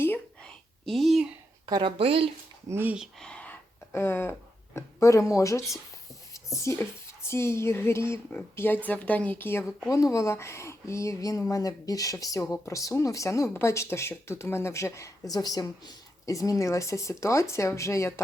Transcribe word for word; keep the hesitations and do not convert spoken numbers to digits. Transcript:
І корабель, мій е, переможець в, ці, в цій грі, п'ять завдань, які я виконувала, і він у мене більше всього просунувся. Ну, ви бачите, що тут у мене вже зовсім змінилася ситуація, вже я так.